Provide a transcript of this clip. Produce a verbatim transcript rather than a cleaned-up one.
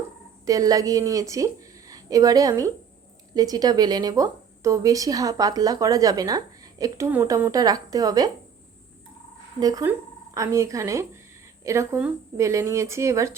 তেল লাগিয়ে নিয়েছি। এবারে আমি লেচিটা বেলে নেব। তো বেশি হা পাতলা করা যাবে না, একটু মোটা মোটা রাখতে হবে। দেখুন, আমি এখানে এরকম বেলে নিয়েছি। এবার।